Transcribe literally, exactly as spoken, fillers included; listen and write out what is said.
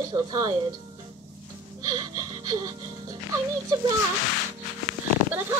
Little tired. I need to rest, but I can't.